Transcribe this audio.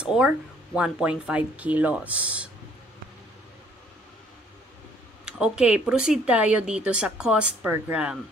Or 1.5 kilos. Okay, proceed tayo dito sa cost per gram.